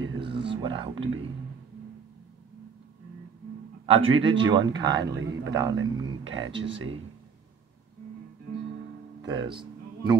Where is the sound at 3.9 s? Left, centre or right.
Centre.